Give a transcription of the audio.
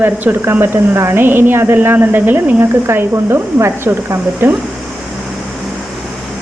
വരച്ചു കൊടുക്കാൻ പറ്റുന്നതാണ്. ഇനി അതല്ലാന്നുണ്ടെങ്കിൽ നിങ്ങൾക്ക് കൈകൊണ്ടും വരച്ചു കൊടുക്കാൻ പറ്റും.